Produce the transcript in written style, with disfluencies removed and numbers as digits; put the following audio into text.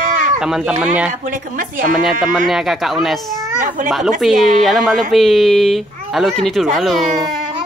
Teman-temannya. Ya, nggak boleh gemes ya. Temennya kakak Unes. Nggak boleh Mbak Lupi, ya. Halo Mbak Lupi. Halo gini dulu, halo.